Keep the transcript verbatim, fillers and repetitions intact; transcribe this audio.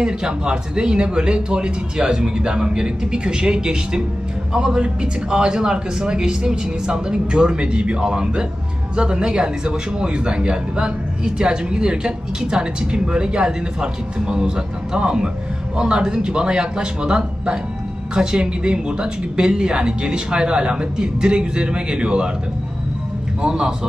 Eğlenirken partide yine böyle tuvalet ihtiyacımı gidermem gerekti. Bir köşeye geçtim. Ama böyle bir tık ağacın arkasına geçtiğim için insanların görmediği bir alandı. Zaten ne geldiyse başıma o yüzden geldi. Ben ihtiyacımı giderirken iki tane tipin böyle geldiğini fark ettim bana uzaktan, tamam mı? Onlar dedim ki bana yaklaşmadan ben kaçayım gideyim buradan. Çünkü belli yani geliş hayra alamet değil. Direkt üzerime geliyorlardı. Ondan sonra